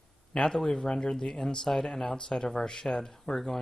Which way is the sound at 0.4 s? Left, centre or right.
Centre.